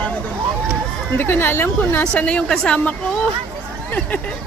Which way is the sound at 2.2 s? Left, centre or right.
Centre.